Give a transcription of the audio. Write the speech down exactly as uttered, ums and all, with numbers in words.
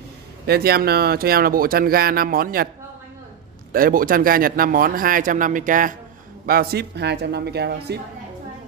Lên cho em cho em là bộ chăn ga năm món Nhật. Đấy, bộ chăn ga Nhật năm món hai trăm năm mươi k bao ship, hai trăm năm mươi k bao ship.